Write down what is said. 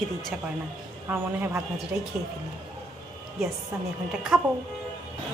খেতে ইচ্ছা করে না, আমার মনে হয় ভাত ভাজিটাই খেয়ে ফেলি। ইয়েস, আমি এখন এটা খাবো।